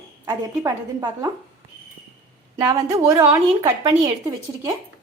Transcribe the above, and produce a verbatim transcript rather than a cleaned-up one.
அது எப்படி பண்ணுறதுன்னு பார்க்கலாம். நான் வந்து ஒரு ஆனியன் கட் பண்ணி எடுத்து வச்சுருக்கேன்.